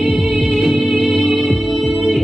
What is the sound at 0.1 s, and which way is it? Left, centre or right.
Music, centre.